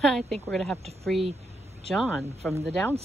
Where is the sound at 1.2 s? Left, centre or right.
Right.